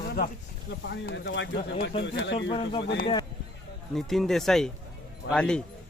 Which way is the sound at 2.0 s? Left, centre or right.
Left.